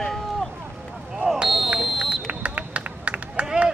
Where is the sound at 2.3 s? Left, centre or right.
Right.